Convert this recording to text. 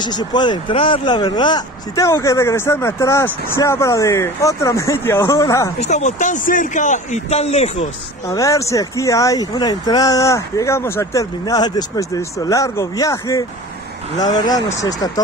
Si se puede entrar, la verdad. Si tengo que regresarme atrás, se habla de otra media hora. Estamos tan cerca y tan lejos. A ver si aquí hay una entrada. Llegamos al terminal después de este largo viaje. La verdad no sé, está todo.